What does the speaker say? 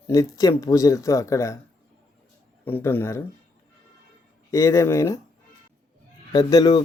నిత్యం పూజలతో అక్కడ ఉంటున్నారు. ఏదేమైనా పెద్దలు.